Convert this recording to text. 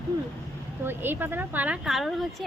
তো এই পাতাটা পাড়ার কারণ হচ্ছে।